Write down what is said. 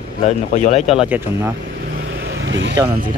Lawv nyuam qhuav yuav lawm ib co los ces tseem dim ib co no ntxiv.